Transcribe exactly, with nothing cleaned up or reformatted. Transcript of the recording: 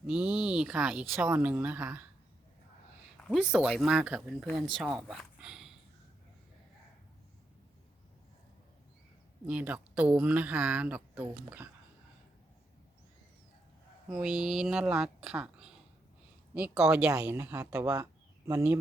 นี่ค่ะอีกช่อหนึ่งนะคะ อุ้ยสวยมากค่ะเพื่อนๆชอบอ่ะ นี่ดอกตูมนะคะ ดอกตูมค่ะ อุ้ยน่ารักค่ะ นี่กอใหญ่นะคะ แต่ว่าวันนี้